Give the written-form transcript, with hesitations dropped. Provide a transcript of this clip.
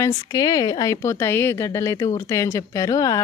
మంత్స్కే అయిపోతాయి, గడ్డలు అయితే ఊరుతాయని చెప్పారు.